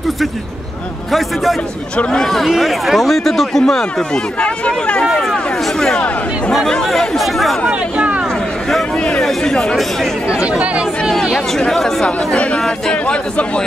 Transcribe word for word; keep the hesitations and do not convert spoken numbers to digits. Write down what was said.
Тут сидіть. Хай сидять. Палити документи будуть. Пішли. Мамалига і Шиян. Де Мамалига і Шиян? Я вчора казала, не треба йти додому.